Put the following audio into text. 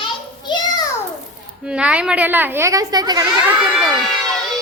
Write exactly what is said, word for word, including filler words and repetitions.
Hi ಮಾಡಿ ಎಲ್ಲ. ಹೇಗ ಅನ್ಸ್ತೈತೆ ಗಣೇಶ ಕೊಡ್ಸಿರೋದು?